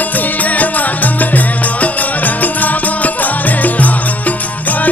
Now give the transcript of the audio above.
(no speech)